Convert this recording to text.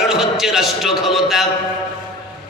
হচ্ছে রাষ্ট্র ক্ষমতা।